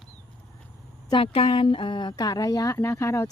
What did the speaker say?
จากการกะระยะนะคะเรา